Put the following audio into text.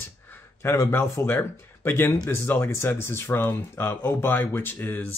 Kind of a mouthful there. But again, this is all, like I said, this is from Obuy, which is